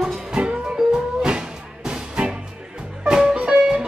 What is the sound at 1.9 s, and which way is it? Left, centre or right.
Music, right.